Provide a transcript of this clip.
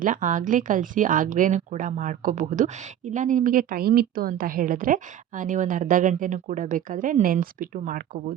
ಆಗಲೇ ಕಲಸಿ ಆಗಲೇ ಕೂಡ ಮಾಡ್ಕೋಬಹುದು. ಇಲ್ಲ ನಿಮಗೆ ಟೈಮ್ ಇತ್ತು ಅಂತ ಹೇಳಿದ್ರೆ ನೀವೊಂದು ಅರ್ಧ ಗಂಟೆನೂ ಕೂಡ ಬೇಕಾದರೆ ನೆನೆಸ್ಬಿಟ್ಟು ಮಾಡ್ಕೋಬೋದು.